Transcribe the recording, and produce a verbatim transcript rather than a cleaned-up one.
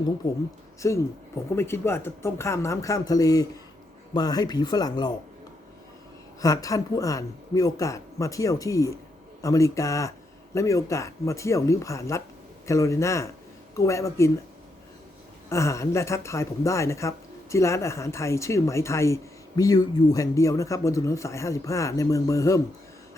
ของผม ซึ่งผมก็ไม่คิดว่าจะต้องข้ามน้ำข้ามทะเล มาให้ผีฝรั่งหลอก หากท่านผู้อ่านมีโอกาสมาเที่ยวที่อเมริกา และมีโอกาสมาเที่ยวหรือผ่านรัฐแคโรไลนา ก็แวะมากิน อาหารและทักทายผมได้นะครับ ที่ร้านอาหารไทยชื่อไหมไทย มีอยู่อยู่แห่งเดียวนะครับ บนถนนสาย ห้าสิบห้า ในเมืองเบอร์เฮม